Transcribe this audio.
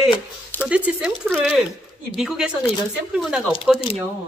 도대체 샘플을, 미국에서는 이런 샘플 문화가 없거든요.